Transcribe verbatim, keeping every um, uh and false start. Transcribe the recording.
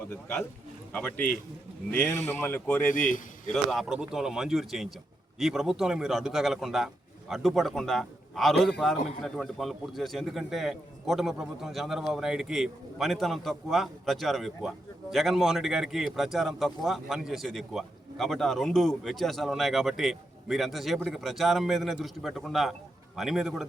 పద్ధతి కాదు. కాబట్టి నేను మిమ్మల్ని కోరేది, ఈరోజు ఆ ప్రభుత్వంలో మంజూరు చేయించాం. ఈ ప్రభుత్వంలో మీరు అడ్డు తగలకుండా, అడ్డుపడకుండా ఆ రోజు ప్రారంభించినటువంటి పనులు పూర్తి చేసి, ఎందుకంటే కూటమి ప్రభుత్వం చంద్రబాబు నాయుడికి పనితనం తక్కువ, ప్రచారం ఎక్కువ. జగన్మోహన్ రెడ్డి గారికి ప్రచారం తక్కువ, పని చేసేది ఎక్కువ. కాబట్టి ఆ రెండు వ్యత్యాసాలు ఉన్నాయి. కాబట్టి మీరు ఎంతసేపటికి ప్రచారం మీదనే దృష్టి పెట్టకుండా పని మీద కూడా.